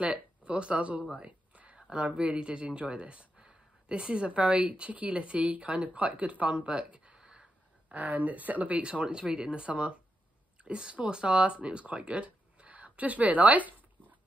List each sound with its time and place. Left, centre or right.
0.0 s speech: right
1.1 s a sound: right
1.8 s speech: right
7.9 s speech: right